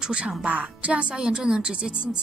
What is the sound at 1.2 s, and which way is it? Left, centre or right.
Speech, right.